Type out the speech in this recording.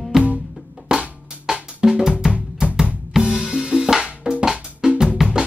(no speech)